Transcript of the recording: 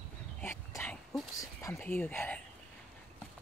Yeah, dang. Oops, Pumpy, you get it.